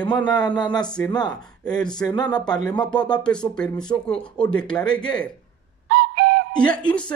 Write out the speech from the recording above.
Na Sénat, na Parlement mpo bapesa permission ko odéclarer guerre. Il y a une.